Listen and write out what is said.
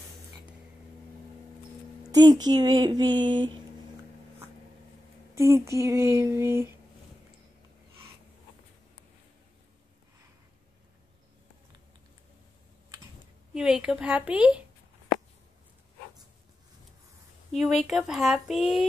Thank you, baby. Thank you, baby. You wake up happy? You wake up happy?